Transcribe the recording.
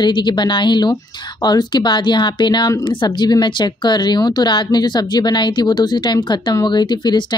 रही थी कि बना ही लूँ। और उसके बाद यहाँ पे ना सब्जी भी मैं चेक कर रही हूँ। तो रात में जो सब्जी बनाई थी वो तो उसी टाइम ख़त्म हो गई थी, फिर इस टाइम।